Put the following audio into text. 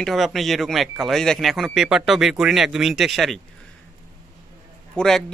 হবে আপনি যেরকম এক কালার। এই দেখেন এখনো পেপারটাও বের করিনি, একদম ইনটেক শাড়ি, পুরো একদম।